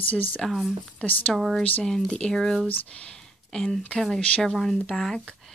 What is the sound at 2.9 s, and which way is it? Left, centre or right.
Speech, left.